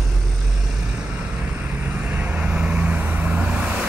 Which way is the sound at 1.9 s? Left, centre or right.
Right.